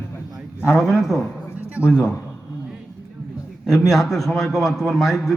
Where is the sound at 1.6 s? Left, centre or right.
Centre.